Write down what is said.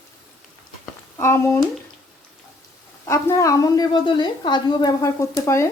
Almond, আপনারা আমন্ডের বদলে কাজুও ব্যবহার করতে পারেন।